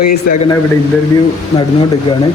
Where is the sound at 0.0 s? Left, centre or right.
Left.